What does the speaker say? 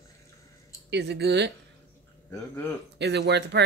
Is it good? It's good. Is it worth the purchase?